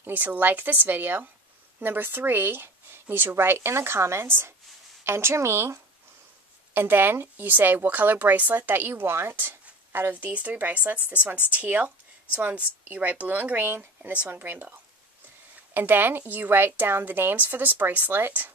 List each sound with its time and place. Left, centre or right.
0.0 s a woman's voice: right
6.7 s a woman's voice: right